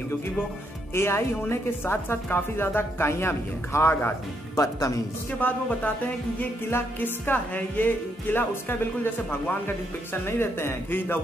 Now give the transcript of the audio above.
क्योंकि वो एआई होने के साथ साथ काफी ज्यादा काइयां भी है, घाघ आदमी, बदतमीज। उसके बाद वो बताते हैं कि ये किला किसका है, ये किला उसका बिल्कुल जैसे भगवान का डिपिक्शन नहीं देते हैं, ही the.